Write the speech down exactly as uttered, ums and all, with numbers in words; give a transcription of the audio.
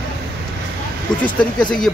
कुछ इस तरीके से ये।